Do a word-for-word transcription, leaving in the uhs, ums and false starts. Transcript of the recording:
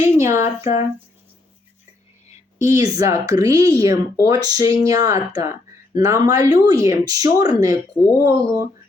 Оченята. І закриєм оченята, намалюєм чорне коло.